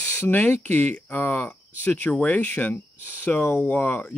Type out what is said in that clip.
Snaky situation. So